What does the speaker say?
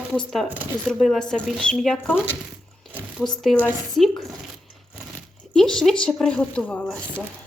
Капуста зробилася більш м'яка, пустила сік і швидше приготувалася.